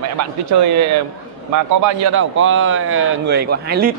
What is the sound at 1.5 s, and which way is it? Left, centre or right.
Speech, right.